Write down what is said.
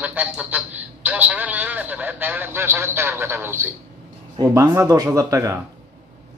কাজ করতে 10,000 রিয়াল না তো ভাই, বাংলা 10,000 টাকার কথা বলছি। ও, বাংলা 10,000 টাকা।